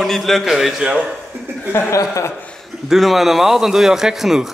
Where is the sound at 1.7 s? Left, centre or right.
Left.